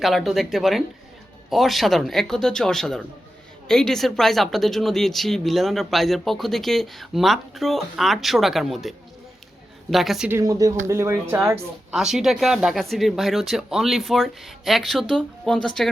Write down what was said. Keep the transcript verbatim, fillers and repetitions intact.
কালারটাও দেখতে পারেন, অসাধারণ, এক কথা হচ্ছে অসাধারণ। এই ড্রেসের প্রাইস আপনাদের জন্য দিয়েছি বিলাল প্রাইজের পক্ষ থেকে মাত্র আটশো টাকার মধ্যে। ঢাকা সিটির মধ্যে home delivery charge আশি টাকা, ঢাকা সিটির বাইরে হচ্ছে অনলি ফর একশত পঞ্চাশ টাকার।